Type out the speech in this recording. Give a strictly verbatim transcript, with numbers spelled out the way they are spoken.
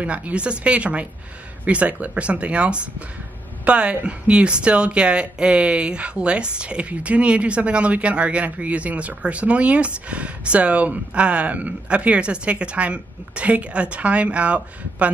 Not use this page. I might recycle it for something else. But you still get a list if you do need to do something on the weekend, or again, if you're using this for personal use. So um, up here it says take a time, take a time out, fun.